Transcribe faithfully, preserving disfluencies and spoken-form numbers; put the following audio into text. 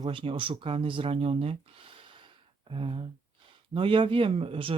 Właśnie oszukany, zraniony. E, No ja wiem, że